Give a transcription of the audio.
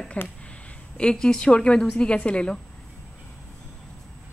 रखा है, एक चीज़ छोड़ के मैं दूसरी कैसे ले लूँ।